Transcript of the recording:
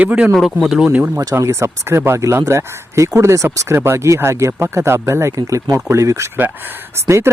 ಈ ವಿಡಿಯೋ ನೋಡೋಕೆ ಮೊದಲು ನೀವು ನಮ್ಮ ಚಾನಲ್ಗೆ ಸಬ್ಸ್ಕ್ರೈಬ್ ಆಗಿಲ್ಲ ಅಂದ್ರೆ ಈ ಕೂಡಲೇ ಸಬ್ಸ್ಕ್ರೈಬ್ ಆಗಿ, ಹಾಗೆ ಪಕ್ಕದ bell icon click ಮಾಡ್ಕೊಳ್ಳಿ ವೀಕ್ಷಕರೇ. ಸ್ನೇಹಿತರೆ.